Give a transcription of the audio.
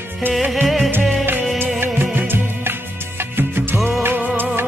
हे हे हे। हो।